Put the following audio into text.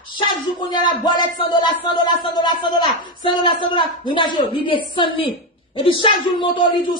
Chak jou kounye a la bòlèt 100 dola, 100 dola, 100 dola, 100 dola, 100 dola, 100 dola. Imajine w, li desann li. Epi chak jou l monte w, li di w.